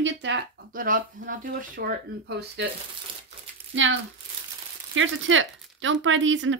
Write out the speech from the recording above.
Get that lit up, and I'll do a short and post it. Now, here's a tip. Don't buy these in the